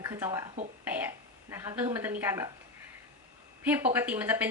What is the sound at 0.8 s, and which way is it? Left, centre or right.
Throat clearing, centre.